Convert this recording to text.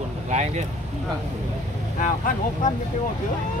หลายเด้ 5,000 6,000 จะไปโอ้เถอะ